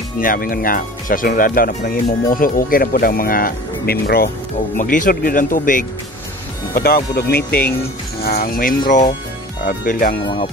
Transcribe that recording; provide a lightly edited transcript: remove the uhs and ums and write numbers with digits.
Nya mingon nga sa sunod adlaw na pud imo muso, okay na pud ang mga membro. Og maglisod gyud ang tubig, patawag pud og meeting ang membro bilang mga.